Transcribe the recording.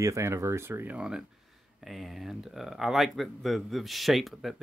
Anniversary on it. And I like the shape that